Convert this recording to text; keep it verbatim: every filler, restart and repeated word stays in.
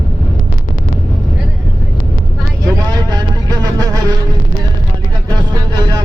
সবাই ডান দিকে লক্ষ্য করুন যে বালিকা ক্রস করে।